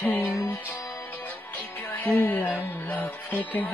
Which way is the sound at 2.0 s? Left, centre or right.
Left.